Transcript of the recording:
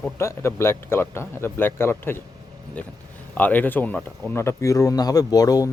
কাপড়টা, এটা ব্ল্যাক কালারটা, এটা ব্ল্যাক কালারটা দেখেন। আর এটা হচ্ছে ওড়নাটা, ওড়নাটা পিওর ওড়না হবে, বড়।